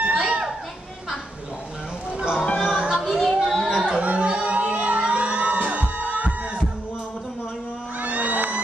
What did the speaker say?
เฮ้ย เล่นเล่นปะ ไม่ร้องแล้ว เราดีๆนะ ไม่น่าเจอเลย แม่สัวมาทำไมอ่ะ